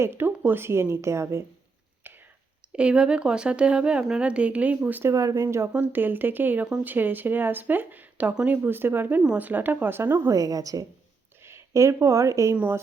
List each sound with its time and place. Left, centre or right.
0.0 s a woman's voice: right
2.0 s whispering: right
2.7 s speech: centre
5.0 s a woman's voice: right
5.7 s speech: right
10.3 s a woman's voice: right
11.4 s speech: right